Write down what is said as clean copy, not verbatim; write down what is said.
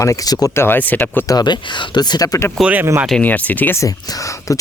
অনেক কিছু করতে হয়, সেট আপ করতে হবে। তো সেট আপ করে আমি মাঠে নিয়ে আসছি, ঠিক আছে। তো।